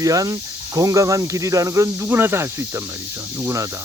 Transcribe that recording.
위한 건강한 길이라는 건 누구나 다 알 수 있단 말이죠. 누구나 다.